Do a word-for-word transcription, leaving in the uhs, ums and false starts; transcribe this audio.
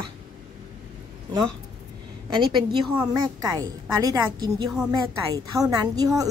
เนาะ อันนี้เป็นยี่ห้อแม่ไก่ ปาริดากินยี่ห้อแม่ไก่เท่านั้นยี่ห้อ